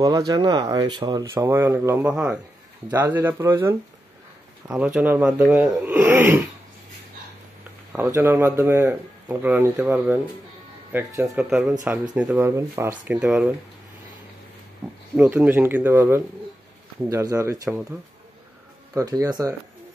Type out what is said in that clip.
বলা যায় না, সময় অনেক লম্বা হয়। যার যেটা প্রয়োজন আলোচনার মাধ্যমে আপনারা নিতে পারবেন, এক্সচেঞ্জ করতে পারবেন, সার্ভিস নিতে পারবেন, পার্টস কিনতে পারবেন, নতুন মেশিন কিনতে পারবেন, যার যার ইচ্ছা মতো। তো ঠিক আছে।